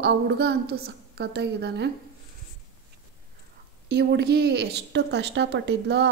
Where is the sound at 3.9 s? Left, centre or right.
Right.